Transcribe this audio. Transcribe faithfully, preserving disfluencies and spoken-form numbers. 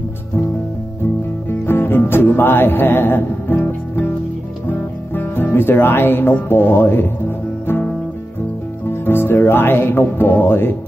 Into my hand, Mister I ain't no boy, Mister I ain't no boy.